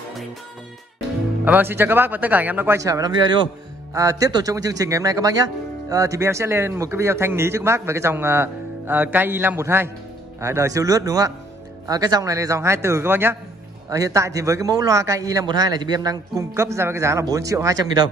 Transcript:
Vâng, xin chào các bác và tất cả anh em đã quay trở lại video. Tiếp tục trong cái chương trình ngày hôm nay các bác nhé. Thì bên em sẽ lên một cái video thanh lý cho các bác về cái dòng KI512 đời siêu lướt đúng không ạ? Cái dòng này là dòng hai từ các bác nhé. Hiện tại thì với cái mẫu loa KI512 này thì bên em đang cung cấp ra với cái giá là 4.200.000 đồng.